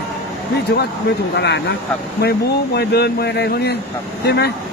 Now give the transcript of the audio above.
นี่ถือว่ามวยถูกตลาดนะ ครับ มวยบู๊มวยเดินมวยอะไรพวกนี้ ครับ ใช่ไหม